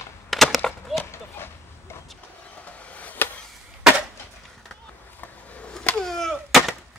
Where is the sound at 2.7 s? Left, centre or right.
Left.